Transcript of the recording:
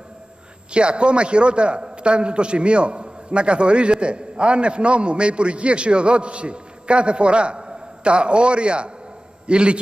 Και ακόμα χειρότερα φτάνετε το σημείο να καθορίζετε άνευ νόμου με υπουργική εξουσιοδότηση κάθε φορά τα όρια ηλικίας.